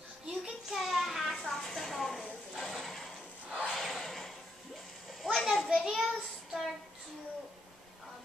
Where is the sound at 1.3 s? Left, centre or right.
Centre.